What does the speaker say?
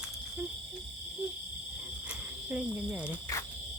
เล่นกันใหญ่เลย